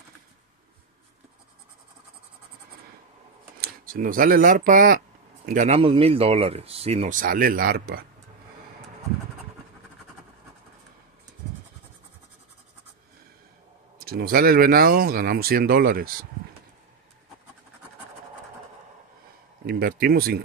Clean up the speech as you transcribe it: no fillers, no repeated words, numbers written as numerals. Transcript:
Si nos sale el arpa, ganamos $1000. Si nos sale el arpa. Si nos sale el venado, ganamos $100. Invertimos